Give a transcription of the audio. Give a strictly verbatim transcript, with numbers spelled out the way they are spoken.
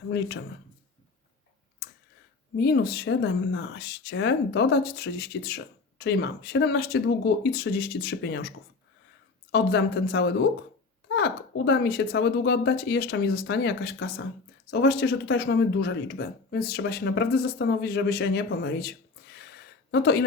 Liczymy. Minus siedemnaście dodać trzydzieści trzy, czyli mam siedemnaście długu i trzydzieści trzy pieniążków. Oddam ten cały dług? Tak, uda mi się cały dług oddać i jeszcze mi zostanie jakaś kasa. Zauważcie, że tutaj już mamy duże liczby, więc trzeba się naprawdę zastanowić, żeby się nie pomylić. No to ile